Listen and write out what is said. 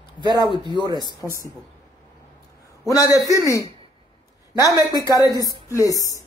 Vera will be your responsible. Una dey feel me? Now make me carry this place.